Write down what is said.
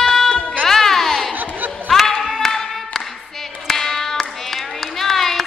Good. Oliver, Oliver, please sit down. Very nice.